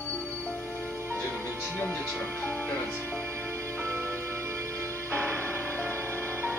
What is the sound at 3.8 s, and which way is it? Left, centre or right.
Music, right.